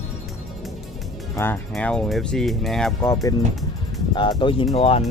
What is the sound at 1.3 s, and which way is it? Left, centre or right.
Speech, centre.